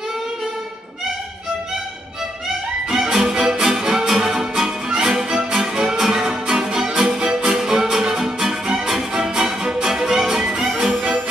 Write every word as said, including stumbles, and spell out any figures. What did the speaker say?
(no speech)